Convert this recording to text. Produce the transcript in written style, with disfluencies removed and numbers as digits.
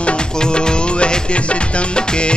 को अहद सितम के।